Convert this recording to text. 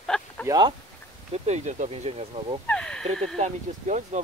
Ja? Czy ty idziesz do więzienia znowu? Trytytkami cię spiąć znowu?